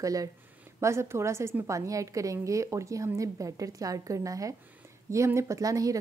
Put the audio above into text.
Colour. बस अब थोड़ा सा इसमें पानी ऐड करेंगे और ये हमने बैटर तैयार करना है। ये हमने पतला नहीं।